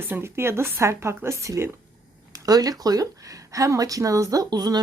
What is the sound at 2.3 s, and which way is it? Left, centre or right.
Speech, right.